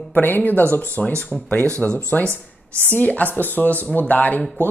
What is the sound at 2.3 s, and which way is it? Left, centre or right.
Speech, right.